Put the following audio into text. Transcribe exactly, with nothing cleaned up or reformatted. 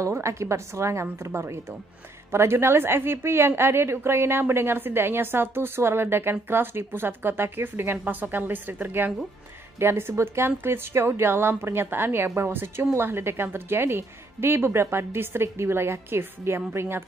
Akibat serangan terbaru itu. Para jurnalis A F P yang ada di Ukraina mendengar setidaknya satu suara ledakan keras di pusat kota Kiev dengan pasokan listrik terganggu. Dan disebutkan Klitschko dalam pernyataannya bahwa sejumlah ledakan terjadi di beberapa distrik di wilayah Kiev. Dia memperingatkan